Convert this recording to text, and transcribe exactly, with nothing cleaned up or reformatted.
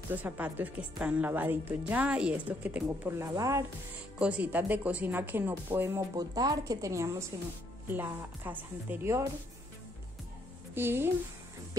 Estos zapatos que están lavaditos ya y estos que tengo por lavar, cositas de cocina que no podemos botar, que teníamos en la casa anterior. Y